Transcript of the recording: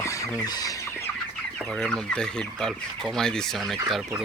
আমি ঘরের মধ্যে হিট বাল্ব কমাই দিছি অনেক, তারপরে।